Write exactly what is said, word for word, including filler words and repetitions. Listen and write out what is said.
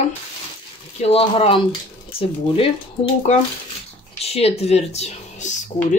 Килограмм цибули, лука, четверть с курицы.